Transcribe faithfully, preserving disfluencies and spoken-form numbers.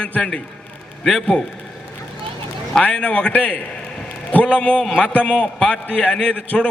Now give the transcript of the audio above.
రేపు ఆయన ఒకటే కులము, మతము, పార్టీ అనేది చూడ.